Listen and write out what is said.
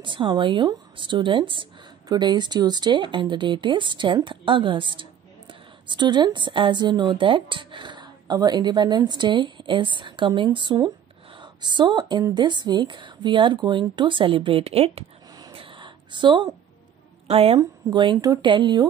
How are you, students? Today is Tuesday and the date is 10th August. Students, as you know that our Independence Day is coming soon. So in this week we are going to celebrate it. So I am going to tell you